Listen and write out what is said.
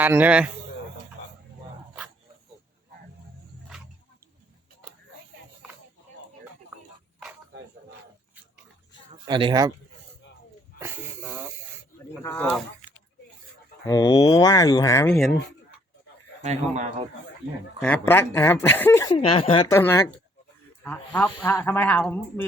อันใช่ไหม สวัสดีครับ โอ้ว่าอยู่หาไม่เห็น ให้เข้ามาเขา หาปลั๊กหาปลั๊กหาต้นนัก ครับทำไมหาผมมี